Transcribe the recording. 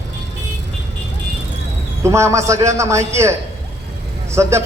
तुम्हा आम्हा सगळ्यांना माहिती आहे, सध्या.